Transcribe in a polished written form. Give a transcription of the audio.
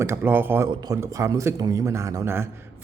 มือนกับรอคอยอดทนกับความรู้สึกตรงนี้มานานแล้วนะ